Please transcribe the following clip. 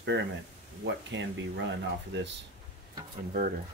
Experiment what can be run off of this inverter.